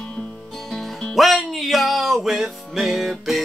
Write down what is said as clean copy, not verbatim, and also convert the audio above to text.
When you're with me,